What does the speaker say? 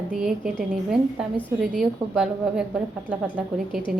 দিয়ে কেটে নেবেন। তা আমি ছুরি দিয়ে খুব ভালোভাবে একবারে পাতলা পাতলা করে কেটে।